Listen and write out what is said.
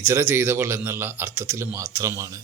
ഹിജ്റ ചെയ്തവൾ എന്നുള്ള അർത്ഥത്തിൽ മാത്രമാണ്.